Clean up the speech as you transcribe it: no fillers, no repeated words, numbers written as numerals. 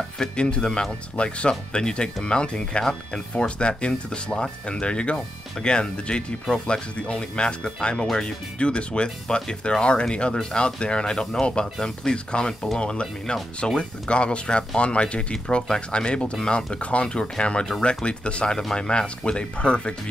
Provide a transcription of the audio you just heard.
Fit into the mount like so. Then you take the mounting cap and force that into the slot, and there you go. Again, the JT Proflex is the only mask that I'm aware you can do this with, but if there are any others out there and I don't know about them, please comment below and let me know. So with the goggle strap on my JT Proflex, I'm able to mount the contour camera directly to the side of my mask with a perfect view.